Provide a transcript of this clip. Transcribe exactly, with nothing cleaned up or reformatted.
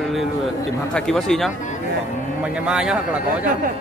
Tìm khai ký vaccine nhá. Khoảng ngày mai nhá là có nhá.